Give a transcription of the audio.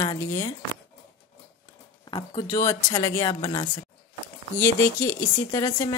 बना लिए। आपको जो अच्छा लगे आप बना सकते। ये देखिए इसी तरह से मैं।